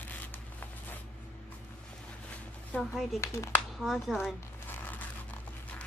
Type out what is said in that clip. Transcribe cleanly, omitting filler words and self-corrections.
So hard to keep paws on.